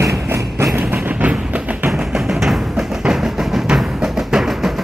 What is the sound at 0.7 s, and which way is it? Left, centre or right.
Train, right.